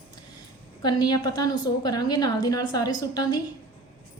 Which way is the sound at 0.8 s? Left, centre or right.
Centre.